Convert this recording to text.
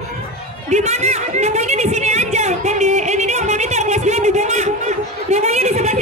Di mana? Nunggunya di sini aja. Kan di ini dia monitor kelas 2 Bu Bunga. Nunggunya di sebelah.